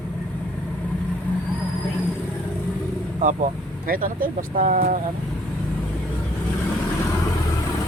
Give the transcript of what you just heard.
Opo. Kahit ano tayo, basta ano.